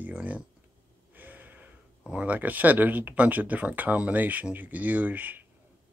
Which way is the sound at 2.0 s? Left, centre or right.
Centre.